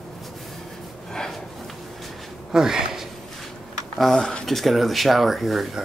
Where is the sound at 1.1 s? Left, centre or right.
Centre.